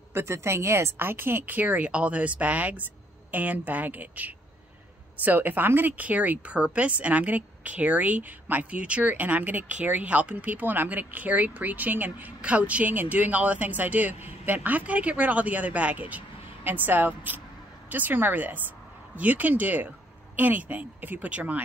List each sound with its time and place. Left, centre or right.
0.1 s speech: right
1.4 s a woman's voice: right